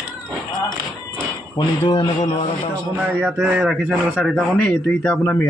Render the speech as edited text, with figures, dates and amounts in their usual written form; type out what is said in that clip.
কণীটো এনেকৈ লোৱা। আপোনাৰ ইয়াতে ৰাখিছোঁ এনেকৈ চাৰিটা কণী। এইটো এতিয়া আপোনাৰ।